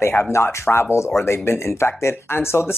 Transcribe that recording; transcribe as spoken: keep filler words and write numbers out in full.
They have not traveled or they've been infected. And so this